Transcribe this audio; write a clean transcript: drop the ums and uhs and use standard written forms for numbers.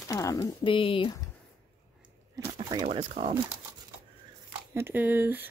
I forget what it's called. It is